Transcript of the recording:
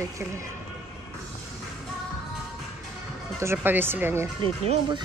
Вот уже повесили они летнюю обувь.